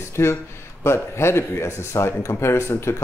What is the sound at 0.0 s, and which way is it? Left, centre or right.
Speech, left.